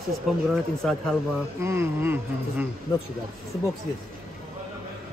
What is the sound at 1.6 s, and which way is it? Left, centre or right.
Speech, centre.